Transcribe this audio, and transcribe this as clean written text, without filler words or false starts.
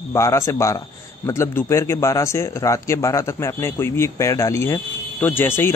12 से 12, मतलब दोपहर के 12 से रात के 12 तक में आपने कोई भी एक पेयर डाली है, तो जैसे ही